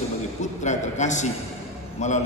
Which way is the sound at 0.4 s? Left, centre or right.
Left.